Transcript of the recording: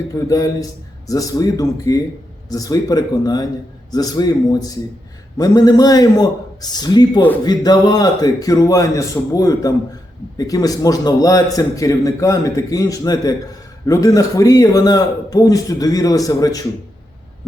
Відповідальність за свої думки, за свої переконання, за свої емоції. Ми не маємо сліпо віддавати керування собою там, якимось можновладцям, керівникам і таке інше. Знаєте, як людина хворіє, вона повністю довірилася врачу.